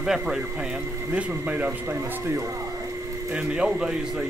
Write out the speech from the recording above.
Evaporator pan, and this one's made out of stainless steel. In the old days, they